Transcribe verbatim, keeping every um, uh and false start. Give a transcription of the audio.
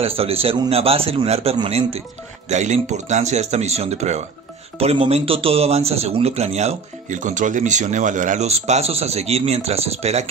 Establecer una base lunar permanente, de ahí la importancia de esta misión de prueba. Por el momento todo avanza según lo planeado y el control de misión evaluará los pasos a seguir mientras se espera.